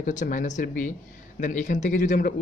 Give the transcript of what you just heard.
হচ্ছে মাইনাসের বি। দেন এখান থেকে যদি আমরা